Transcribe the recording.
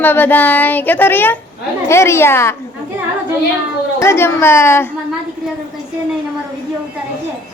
બધા કેતો રિયા, એ રિયા, હાલો જમવા. અમારી મા દીકરી આગળ કઈ છે નહીં, અમારો વિડીયો ઉતારે છે.